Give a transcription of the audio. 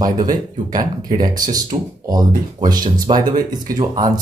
By the way, you can get access to all the questions. By the way, इसके जो